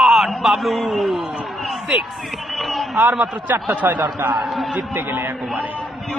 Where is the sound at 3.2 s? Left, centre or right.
Right.